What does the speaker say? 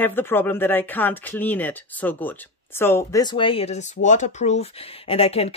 Have the problem that I can't clean it so good. So this way it is waterproof and I can